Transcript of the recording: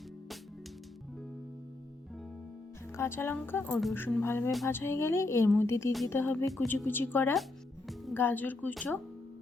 কাঁচা লঙ্কা ও রসুন ভালোভাবে ভাজা হয়ে গেলে এর মধ্যে দিয়ে দিতে হবে কুচি কুচি করা গাজর কুচো।